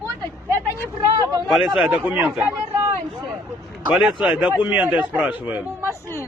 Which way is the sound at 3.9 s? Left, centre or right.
Centre.